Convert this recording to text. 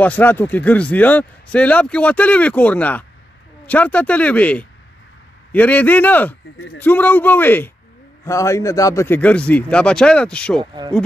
اثراتو کې ګرځي. سیلاب کې وتلې وې کور نه، چرته تللې وې؟ یرېدې نه؟ څومره اوبه وې؟ های نه، دا پکې ګرځي، دا بچی راته شو.